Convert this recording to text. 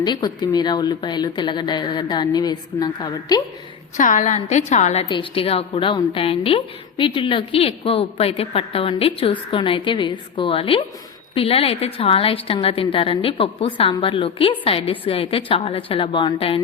కొత్తిమీర, ఉల్లిపాయలు, తెల్లగడ్డ, ఎర్రగడ్డ అన్నీ వేసుకున్నాం కాబట్టి చాలా అంటే చాలా టేస్టీగా కూడా ఉంటాయండి. వీటిల్లోకి ఎక్కువ ఉప్పు అయితే పట్టవండి, చూసుకొని అయితే వేసుకోవాలి. పిల్లలు అయితే చాలా ఇష్టంగా తింటారండి. పప్పు సాంబార్లోకి సైడ్ డిష్గా అయితే చాలా చాలా బాగుంటాయండి.